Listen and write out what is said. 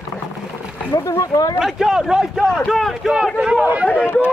Not the right guard, right guard! Guard, guard, guard!